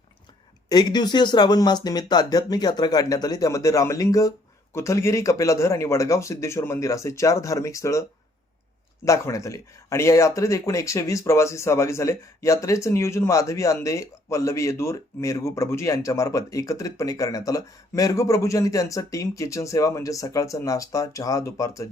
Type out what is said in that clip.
एक दिवसीय श्रावण मास निमित्त आध्यात्मिक यात्रा काढण्यात आली. त्यामध्ये रामलिंग, कुथलगिरी, कपिलाधर आणि वडगाव सिद्धेश्वर मंदिर असे चार धार्मिक स्थळं दाखवण्यात आले आणि या यात्रेत एकूण 120 प्रवासी सहभागी झाले. यात्रेचं नियोजन माधवी आंदे, पल्लवी येदूर, मेरगू प्रभूजी यांच्यामार्फत एकत्रितपणे करण्यात आलं. मेरगू प्रभूजी आणि त्यांचं टीम किचन सेवा म्हणजे सकाळचा नाश्ता, चहा, दुपारचं.